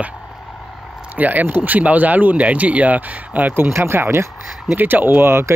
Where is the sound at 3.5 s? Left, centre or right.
Right.